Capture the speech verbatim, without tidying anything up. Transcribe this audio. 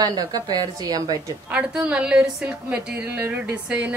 ഒക്കെ പെയർ ചെയ്യാൻ പറ്റും. അടുത്തത് നല്ലൊരു സിൽക്ക് മെറ്റീരിയൽ ഒരു ഡിസൈൻ.